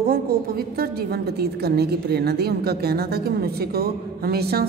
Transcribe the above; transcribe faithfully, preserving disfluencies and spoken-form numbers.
लोगों को पवित्र जीवन व्यतीत करने की प्रेरणा दी। उनका कहना था कि मनुष्य को हमेशा।